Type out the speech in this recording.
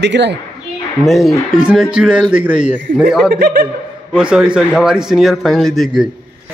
दिख रहा है? नहीं, इसमें एक चुड़ैल दिख रही है। नहीं, आप दिख गई। ओ सॉरी सॉरी, हमारी सीनियर फाइनली दिख गई।